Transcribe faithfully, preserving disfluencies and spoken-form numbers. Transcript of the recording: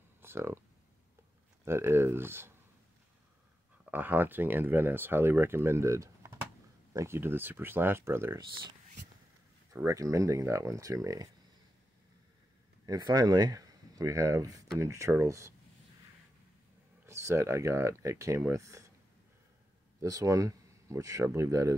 So that is A Haunting in Venice. Highly recommended. Thank you to the Super Slash Brothers for recommending that one to me. And finally, we have the Ninja Turtles set I got. It came with this one, which I believe that is.